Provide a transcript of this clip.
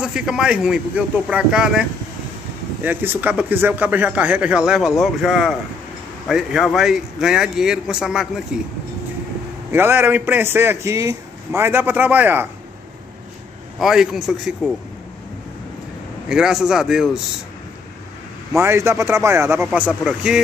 Fica mais ruim, porque eu tô pra cá, né? E aqui se o cabo quiser, o cabo já carrega, já leva logo, já vai ganhar dinheiro com essa máquina aqui. Galera, eu imprensei aqui, mas dá pra trabalhar. Olha aí como foi que ficou. E graças a Deus. Mas dá pra trabalhar, dá pra passar por aqui.